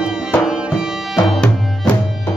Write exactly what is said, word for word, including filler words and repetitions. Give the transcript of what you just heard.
(no speech)